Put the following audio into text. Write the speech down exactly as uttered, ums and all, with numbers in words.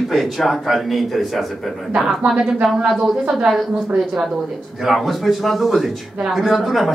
Pe cea care ne interesează pe noi. Da, acum mergem de la unu la douăzeci sau de la unsprezece la douăzeci? De la unsprezece la douăzeci. De la Când ne adunăm.